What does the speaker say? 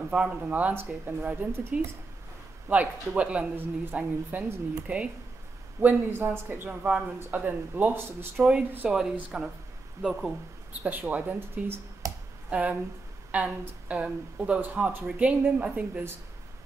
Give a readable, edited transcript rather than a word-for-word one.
Environment and the landscape and their identities, like the wetlanders in the East Anglian Fens in the UK. When these landscapes or environments are then lost or destroyed, so are these kind of local special identities. And although it's hard to regain them, I think there's